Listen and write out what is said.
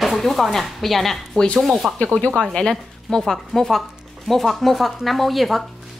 Cho cô chú coi nè, bây giờ nè, quỳ xuống mô Phật cho cô chú coi, lại lên. Mô Phật, mô Phật, mô Phật, mô Phật, Nam mô Di Phật.